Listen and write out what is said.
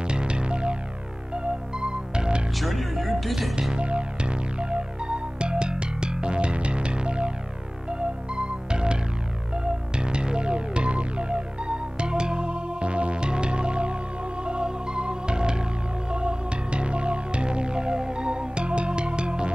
Junior, you did it.